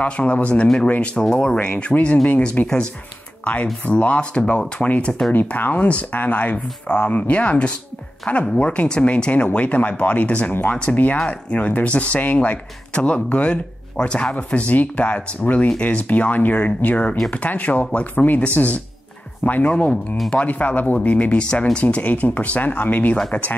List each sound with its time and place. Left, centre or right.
0.0 s speech: left
1.3 s speech: centre
3.8 s speech: left
5.3 s speech: left
21.4 s speech: centre
21.8 s speech: left